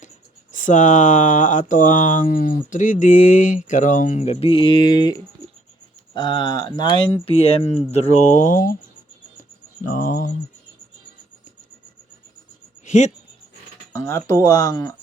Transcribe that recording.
Sa ato ang 3D karong gabi, 9 PM draw, no? Hit ang ato ang.